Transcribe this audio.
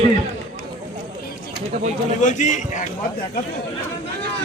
বলছি একবার দেখাতো।